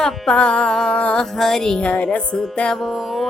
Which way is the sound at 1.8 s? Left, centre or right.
Left.